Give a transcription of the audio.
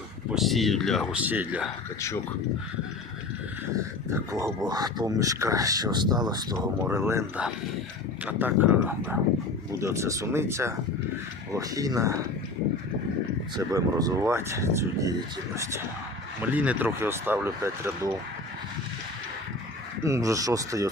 Посію для гусей, для качок. Такого, бо помішка ще осталось того Мореленда. А так буде оце суниця, лохіна. Це будемо розвивати цю діяльність. Маліни трохи оставлю 5 рядов. Ну, вже шостий.